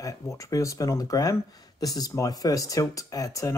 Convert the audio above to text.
At Watch Wheelspin on the gram. This is my first tilt at an